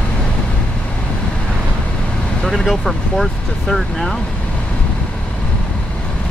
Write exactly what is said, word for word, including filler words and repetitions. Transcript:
So we're gonna go from fourth to third now.